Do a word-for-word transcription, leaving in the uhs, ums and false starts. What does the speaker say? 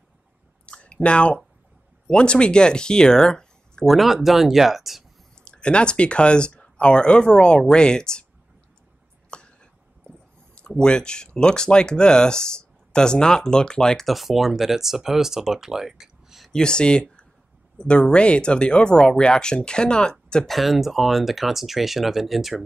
Now, once we get here, we're not done yet. And that's because our overall rate, which looks like this, does not look like the form that it's supposed to look like. You see, the rate of the overall reaction cannot depend on the concentration of an intermediate.